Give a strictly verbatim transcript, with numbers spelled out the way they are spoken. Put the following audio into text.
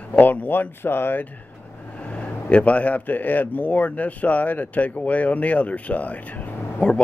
On one side. If I have to add more on this side, I take away on the other side, or